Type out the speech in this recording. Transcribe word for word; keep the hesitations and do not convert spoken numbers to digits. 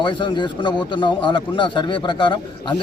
వ్యవసాయం చేసుకున్న పోతున్నాం. వాళ్ళకున్న సర్వే ప్రకారం.